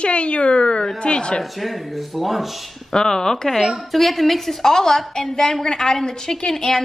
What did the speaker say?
Change your t-shirt. Yeah, I changed because it's lunch. Oh, okay. So we have to mix this all up, and then we're going to add in the chicken and